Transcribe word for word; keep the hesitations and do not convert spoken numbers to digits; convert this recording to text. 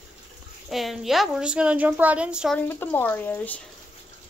And yeah, we're just gonna jump right in, starting with the Marios.